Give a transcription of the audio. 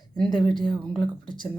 இந்த வீடியோ உங்களுக்கு பிடிச்சிருந்தா.